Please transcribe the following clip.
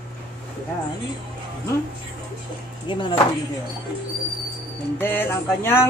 Yan. Lagyan muna natin dito yun. And then, ang kanyang